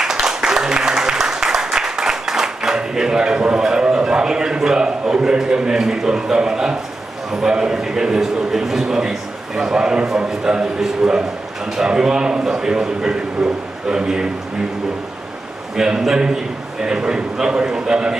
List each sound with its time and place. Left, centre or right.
0.0 s applause: centre
7.3 s a man's voice: centre
15.7 s a man's voice: centre